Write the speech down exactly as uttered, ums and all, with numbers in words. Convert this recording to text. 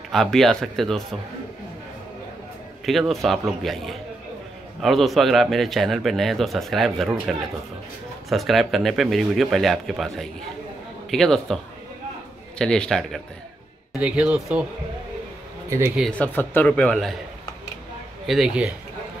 आप भी आ सकते हैं दोस्तों। ठीक है दोस्तों, आप लोग भी आइए। और दोस्तों अगर आप मेरे चैनल पे नए हैं तो सब्सक्राइब ज़रूर कर ले दोस्तों। सब्सक्राइब करने पे मेरी वीडियो पहले आपके पास आएगी। ठीक है दोस्तों, चलिए स्टार्ट करते हैं। देखिए दोस्तों, ये देखिए सब सत्तर रुपये वाला है। ये देखिए।